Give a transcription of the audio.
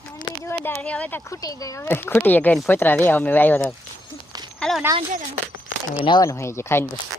માંડવી જોરદાર છે, હવે તો ખૂટી ગઈ હવે. ખૂટી ગઈ ને ફોતરા રે અમે આવ્યો તો. હાલો, નાવાનું છે કે? હવે નાવાનું હોય કે ખાઈને પછી.